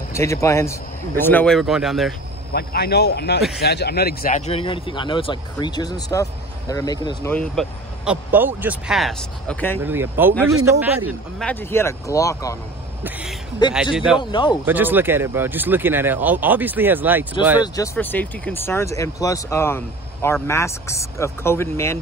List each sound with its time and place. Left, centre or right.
0.1 s speech: centre
2.5 s speech: left; by 9.8 s centre
9.8 s speech: centre
11.3 s speech: centre
13.6 s speech: centre
13.9 s speech: centre
14.3 s speech: centre
14.7 s speech: centre
17.7 s speech: centre